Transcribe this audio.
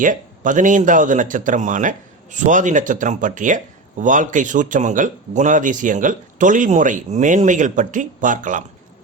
15வது நட்சத்திரமான சுவாதி நட்சத்திரம் பற்றிய வாழ்க்கை சூட்சமங்கள், குணாதிசயங்கள், தொழில்முறை மேன்மைகள் பற்றி பார்க்கலாம்.